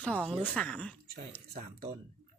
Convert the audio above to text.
สองหรือสาม ใช่สามต้น